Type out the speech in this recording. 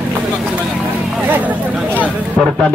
Pertandingan.